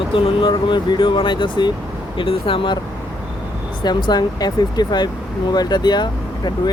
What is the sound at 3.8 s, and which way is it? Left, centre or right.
Speech, left.